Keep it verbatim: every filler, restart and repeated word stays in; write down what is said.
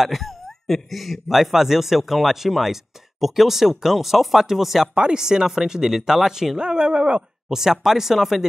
Vai fazer o seu cão latir mais. Porque o seu cão, só o fato de você aparecer na frente dele, ele tá latindo, você apareceu na frente dele.